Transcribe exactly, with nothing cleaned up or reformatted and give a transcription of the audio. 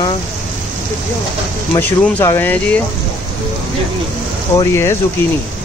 Mushrooms आ गए हैं जी ये, और ये है जुकीनी।